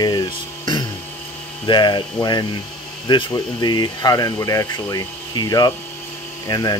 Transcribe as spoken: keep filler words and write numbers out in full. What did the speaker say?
Is that when this w- the hot end would actually heat up and then